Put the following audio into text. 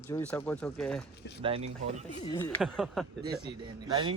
જોઈ શકો છો કે ડાઇનિંગ હોલ, દેશી ડાઇનિંગ. ડાઇનિંગ.